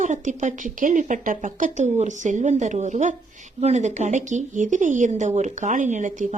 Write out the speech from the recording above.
வியாபாரத்தை பற்றி கேள்விப்பட்ட பக்கத்து ஊர் செல்வந்தர் ஒருவர் இவனது கடைக்கு எதிரே இருந்த ஒரு காலி நிலத்தை